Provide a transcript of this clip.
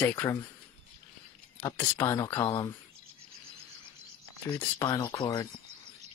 Sacrum, up the spinal column, through the spinal cord.